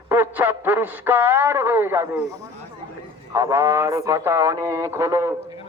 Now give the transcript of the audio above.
পেচ্ছাপ পরিষ্কার হয়ে যাবে। আবার কথা অনেক হলো।